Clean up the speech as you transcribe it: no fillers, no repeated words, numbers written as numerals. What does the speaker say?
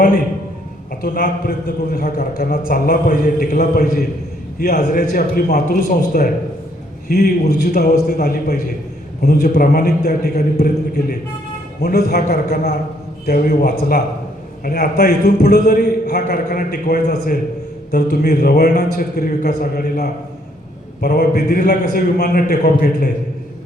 सर्वांनी अतोनात प्रयत्न करून हा कारखाना चालला पाहिजे, टिकला पाहिजे. ही आजऱ्याची आपली मातृसंस्था आहे, ही ऊर्जित अवस्थेत आली पाहिजे म्हणून जे प्रामाणिक त्या ठिकाणी प्रयत्न केले म्हणूनच हा कारखाना त्यावेळी वाचला. आणि आता इथून पुढं जरी हा कारखाना टिकवायचा असेल तर तुम्ही रवळनाथ शेतकरी विकास आघाडीला परवा बिद्रीला कसं विमानानं टेकऑफ घेतलंय.